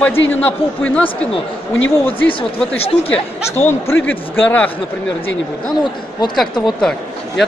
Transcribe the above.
Падение на попу и на спину у него вот здесь вот в этой штуке, что он прыгает в горах, например, где-нибудь. Да, ну вот как-то вот так. Я